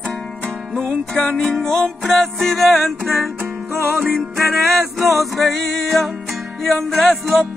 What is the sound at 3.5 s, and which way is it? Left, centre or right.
Music, right.